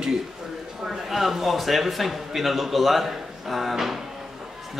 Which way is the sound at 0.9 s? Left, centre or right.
Centre.